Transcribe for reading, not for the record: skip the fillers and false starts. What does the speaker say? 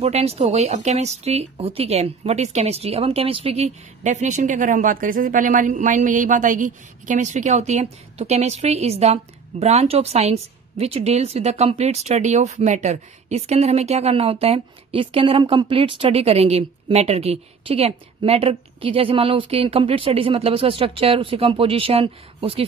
Importance तो हो गई। अब केमिस्ट्री होती क्या है, what is chemistry. अब हम केमिस्ट्री की डेफिनेशन की अगर हम बात करें, सबसे पहले हमारी माइंड में यही बात आएगी कि केमिस्ट्री क्या होती है। तो chemistry is the branch of science which deals with the complete study of matter. इसके अंदर हमें क्या करना होता है, इसके अंदर हम कंप्लीट स्टडी करेंगे मैटर की, ठीक है। मैटर की जैसे मान लो उसकी कंप्लीट स्टडी से मतलब उसका स्ट्रक्चर, उसकी कंपोजिशन, उसकी।